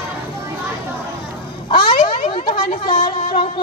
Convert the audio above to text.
I, Muntaha Nisar from